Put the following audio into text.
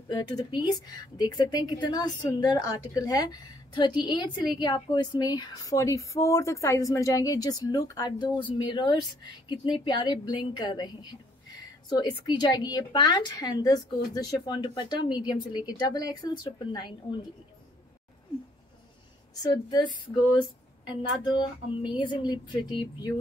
To the piece. देख सकते हैं कितना सुंदर आर्टिकल है। 38 से लेके आपको इसमें 44 तक साइजेस मिल जाएंगे। Just look at those mirrors, कितने प्यारे ब्लिंक कर रहे हैं। सो इसकी जाएगी ये pant and this goes the chiffon dupatta, medium से लेके XXL, 999 only. So this goes another amazingly pretty beautiful.